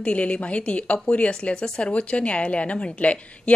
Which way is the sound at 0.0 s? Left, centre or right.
Left.